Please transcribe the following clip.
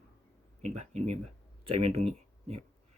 เห็นปะเห็นไหมปะใจมันตรงนี้นี่ครับ